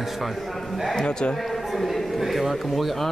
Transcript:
Is fijn. Ja, hè. Kijk, welke mooie.